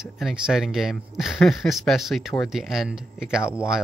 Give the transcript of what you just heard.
An exciting game, especially toward the end. It got wild.